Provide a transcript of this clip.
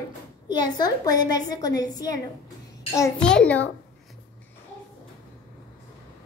Y el sol puede verse con el cielo. El cielo.